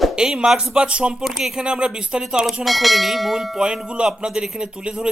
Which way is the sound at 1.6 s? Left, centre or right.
Centre.